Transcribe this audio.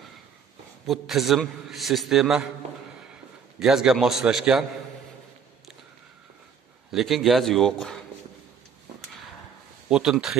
Bu tizim, sistema gazga moslashgan, lekin gaz yo'q. O'tin.